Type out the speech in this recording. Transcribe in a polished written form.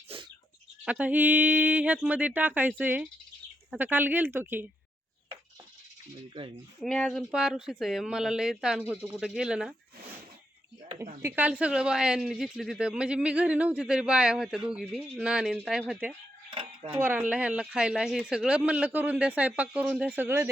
आता ही ह्यातमध्ये टाकायचंय. आता काल गेलतो की. म्हणजे काय? मी अजून पारुशीच आहे, मला लय ताण होतो कुठं गेलं ना. ती काल सगळं बायांनी जिथलं तिथं, म्हणजे मी घरी नव्हती तरी बाया होत्या दोघी बी, नाणे आणि ताई होत्या. पोरांना ह्यांना खायला हे सगळं म्हणलं करून द्या, स्वयंपाक करून द्या, सगळं.